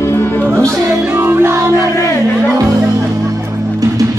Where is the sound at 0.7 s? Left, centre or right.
Right.